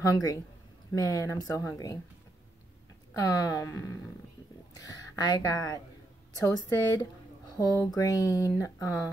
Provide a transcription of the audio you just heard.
Hungry. Man, I'm so hungry. I got toasted whole grain.